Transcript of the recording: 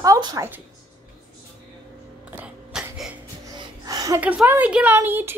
I'll try to. Okay. I can finally get on YouTube.